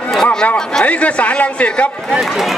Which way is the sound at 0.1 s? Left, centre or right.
Centre.